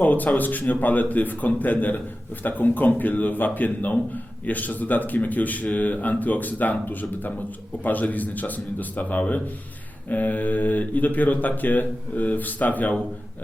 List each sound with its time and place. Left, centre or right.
0.0 s speech: left